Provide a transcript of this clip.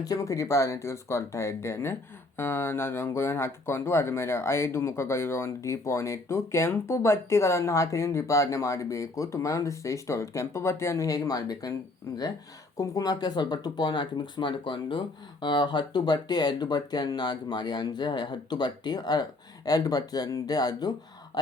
ಪಂಚಮುಖಿ ದೀಪಾರಾಧನೆ ತಿಳಿಸ್ಕೊಳ್ತಾ ಇದ್ದೇನೆ. ನಾನು ರಂಗೋಲಿಯನ್ನು ಹಾಕಿಕೊಂಡು ಅದರ ಮೇಲೆ 5 ಮುಖಗಳಿರುವ ಒಂದು ದೀಪವನ್ನು ಇಟ್ಟು ಕೆಂಪು ಬತ್ತಿಗಳನ್ನು ಹಾಕಿ ನೀವು ದೀಪಾರಾಧನೆ ಮಾಡಬೇಕು. ತುಂಬ ಒಂದು ಶ್ರೇಷ್ಠ. ಕೆಂಪು ಬತ್ತಿಯನ್ನು ಹೇಗೆ ಮಾಡಬೇಕಂದರೆ ಕುಂಕುಮಕ್ಕೆ ಸ್ವಲ್ಪ ತುಪ್ಪವನ್ನು ಹಾಕಿ ಮಿಕ್ಸ್ ಮಾಡಿಕೊಂಡು 10 ಬತ್ತಿ 2 ಬತ್ತಿಯನ್ನಾಗಿ ಮಾಡಿ, ಅಂದರೆ 10 ಬತ್ತಿ 2 ಬತ್ತಿ ಅಂದರೆ ಅದು.